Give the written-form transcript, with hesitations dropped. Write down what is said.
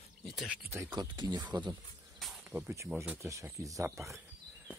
I też tutaj kotki nie wchodzą, bo być może też jakiś zapach.